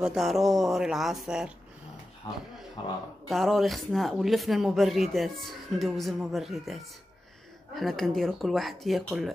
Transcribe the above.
ضروري العصير. الحرارة. ضروري، خصنا ولفنا المبردات، ندوز المبردات. حنا كنديروا كل واحد ياكل.